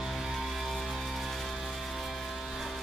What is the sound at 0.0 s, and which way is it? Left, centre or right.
Music, centre.